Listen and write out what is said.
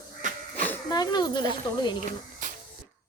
ബാക്കിനൊന്നുമില്ല, പക്ഷെ തൊളു എനിക്കുന്നു.